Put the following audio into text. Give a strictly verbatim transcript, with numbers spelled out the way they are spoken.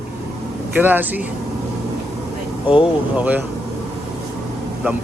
Can I see? Oh, okay.